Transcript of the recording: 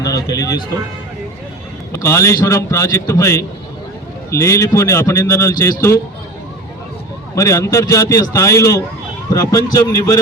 తెలియజేస్తూ, కాళేశ్వరం ప్రాజెక్టుపై లేనిపోని అపనిందనలు చేస్తూ మరి అంతర్జాతీయ స్థాయిలో ప్రపంచం.